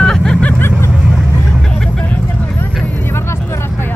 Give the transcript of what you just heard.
Para tocar vender la casa y llevar las perras para allá.